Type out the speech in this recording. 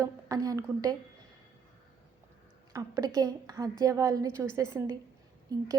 అని అనుకుంటే అప్పటికే ఆద్య వాళ్ళని చూసేసింది. ఇంకే.